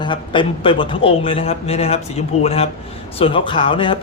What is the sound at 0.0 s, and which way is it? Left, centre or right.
Speech, centre.